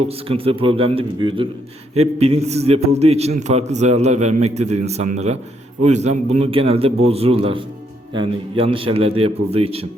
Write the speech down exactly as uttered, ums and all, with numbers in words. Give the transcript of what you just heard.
Çok sıkıntılı, problemli bir büyüdür. Hep bilinçsiz yapıldığı için farklı zararlar vermektedir insanlara. O yüzden bunu genelde bozdururlar. Yani yanlış yerlerde yapıldığı için.